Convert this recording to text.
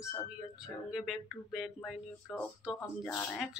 सभी अच्छे होंगे। Back to back my new blog. तो हम जा रहे हैं।